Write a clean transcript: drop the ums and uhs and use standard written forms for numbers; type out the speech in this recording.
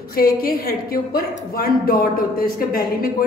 खे के हेड के ऊपर वन डॉट होता है, इसके बेली में कोई।